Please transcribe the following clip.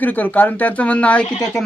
करू, कारण त्यांचं म्हणणं आहे की त्याच्या.